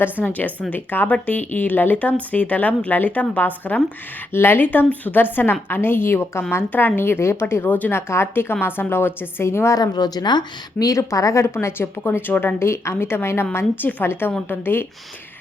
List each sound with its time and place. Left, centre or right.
0.0 s a woman's voice: left
4.3 s a woman's voice: left
10.9 s a woman's voice: left
12.3 s speech: left
12.5 s a woman's voice: left